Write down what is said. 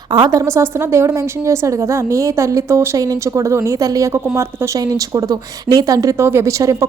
ఆ ధర్మశాస్త్రం దేవుడు మెన్షన్ చేశాడు కదా, నీ తల్లితో శయనించకూడదు, నీ తల్లి యొక్క కుమార్తెతో శయనించకూడదు, నీ తండ్రితో వ్యభిచరింప.